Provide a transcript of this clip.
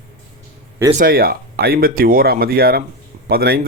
ஏசாயா 51ஆம் அதிகாரம் 15.